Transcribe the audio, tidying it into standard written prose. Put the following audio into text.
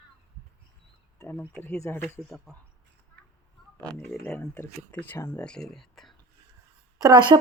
त्यानंतर ही झाडंसुद्धा पहा, पाणी दिल्यानंतर किती छान झालेली आहेत. तर अशा.